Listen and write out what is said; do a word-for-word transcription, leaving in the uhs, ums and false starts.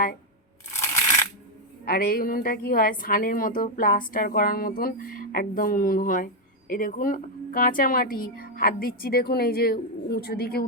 আর এই উনুনটা কি হয়, সানের মতো প্লাস্টার করার মতন একদম উনুন হয়। এই দেখুন কাঁচা মাটি, হাত দিচ্ছি দেখুন, এই যে উঁচু দিকে।